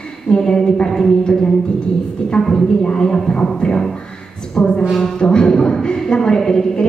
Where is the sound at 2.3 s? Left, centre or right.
Left.